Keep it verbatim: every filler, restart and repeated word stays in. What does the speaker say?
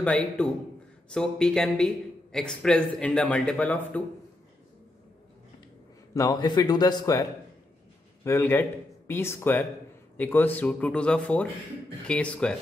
By two, so p can be expressed in the multiple of two. Now if we do the square, we will get p square equals to two to the four k square.